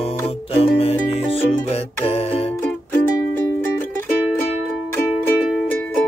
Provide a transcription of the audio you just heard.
のためにすべて。